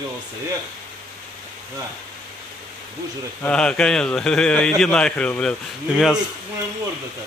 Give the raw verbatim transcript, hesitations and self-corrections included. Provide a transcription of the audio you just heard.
Эх. На. Будешь жрать? Ага, конечно. Иди нахрен, блин. Мясо. Моя морда-то.